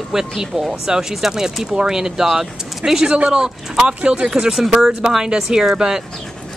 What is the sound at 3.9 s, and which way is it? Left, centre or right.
Speech, right.